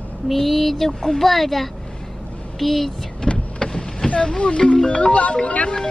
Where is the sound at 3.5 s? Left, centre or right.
Left.